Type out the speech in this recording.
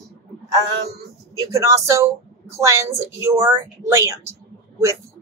You can also cleanse your land with